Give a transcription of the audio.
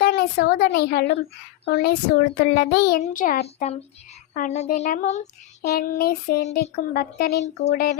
சோதனைகளும் உன்னை சூழ்ந்துள்ளது என்று அர்த்தம். அனுதினமும் என்னை சிந்திக்கும் பக்தனின் கூடவே.